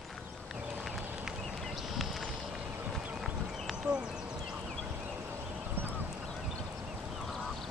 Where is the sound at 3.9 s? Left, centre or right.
Centre.